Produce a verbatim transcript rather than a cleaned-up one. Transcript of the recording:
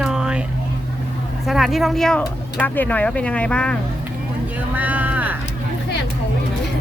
น่อย สถานที่ท่องเที่ยวรับเดตหน่อยว่าเป็นยังไงบ้าง คนเยอะมาก